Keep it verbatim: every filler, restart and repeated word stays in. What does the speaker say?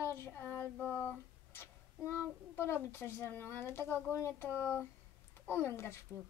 Albo no, porobić coś ze mną, ale tak ogólnie to umiem grać w piłkę.